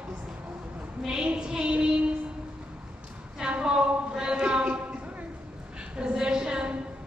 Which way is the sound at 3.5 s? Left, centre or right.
Right.